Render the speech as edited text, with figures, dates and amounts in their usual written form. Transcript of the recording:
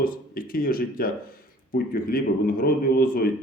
Яке є життя путтю хліба, виноградою лозою.